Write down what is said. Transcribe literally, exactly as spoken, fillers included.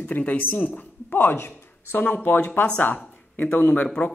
e trinta e cinco? Pode, só não pode passar. Então, o número